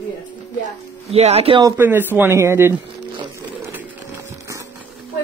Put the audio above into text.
Yeah. Yeah, I can open this one-handed.